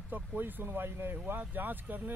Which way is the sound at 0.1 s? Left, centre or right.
Right.